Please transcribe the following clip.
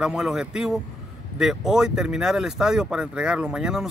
El objetivo de hoy terminar el estadio para entregarlo. Mañana.